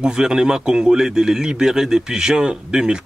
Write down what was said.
Gouvernement congolais de les libérer depuis juin 2015.